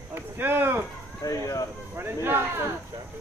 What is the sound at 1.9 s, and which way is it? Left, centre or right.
Speech, right.